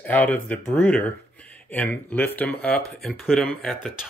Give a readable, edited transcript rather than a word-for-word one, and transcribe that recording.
Out of the brooder and lift them up and put them at the